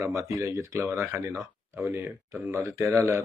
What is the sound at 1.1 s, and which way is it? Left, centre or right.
Speech, right.